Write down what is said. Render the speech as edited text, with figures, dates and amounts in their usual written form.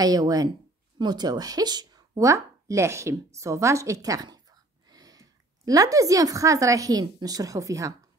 حيوان متوحش ولاحم، sauvage et carnivore. La deuxième phrase رايحين نشرحوا فيها.